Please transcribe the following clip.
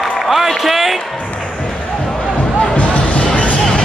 All right, Kate.